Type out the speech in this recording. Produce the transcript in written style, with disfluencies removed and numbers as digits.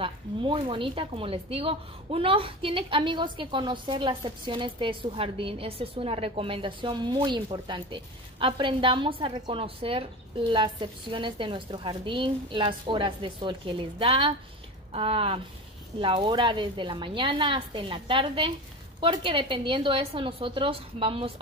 Muy bonita, como les digo. Uno tiene, amigos, que conocer las secciones de su jardín. Esa es una recomendación muy importante. Aprendamos a reconocer las secciones de nuestro jardín, las horas de sol que les da, la hora desde la mañana hasta en la tarde, porque dependiendo de eso nosotros vamos